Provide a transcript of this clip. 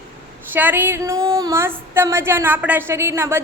શરીરનું મસ્ત મજાનું, આપણા શરીરના.